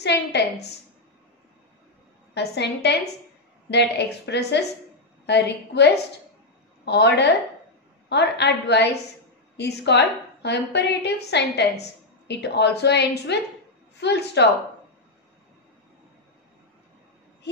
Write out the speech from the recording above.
Sentence. A sentence that expresses a request, order or advice is called imperative sentence. It also ends with full stop.